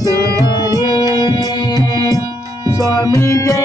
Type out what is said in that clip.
हरे। स्वामी।